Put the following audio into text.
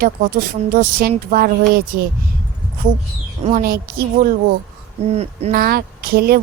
কত সুন্দর সেন্ট বার হয়েছে, খুব মানে কি বলবো, না খেলে।